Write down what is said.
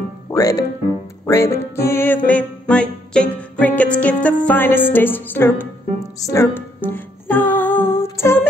Ribbit, ribbit, give me my cake. Crickets give the finest taste. Slurp, slurp. Now tell me.